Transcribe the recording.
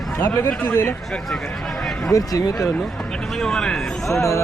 आपल्या घरचीच आहे ना? घरची मित्रांनो. सडाला.